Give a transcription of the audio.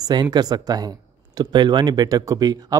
सहन कर सकता है, तो पहलवानी बैठक को भी आप।